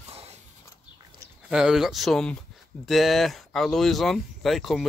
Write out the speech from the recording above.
We got some Dare alloys on. They come